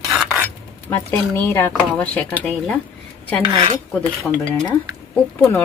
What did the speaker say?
ಮತ್ತೆ ನೀರು ಹಾಕೋ ಅವಶ್ಯಕತೆ ಇಲ್ಲ. ಚೆನ್ನಾಗಿ ಕುದಿಸ್ಕೊಂಡ್ಬಿಡೋಣ. ಉಪ್ಪು.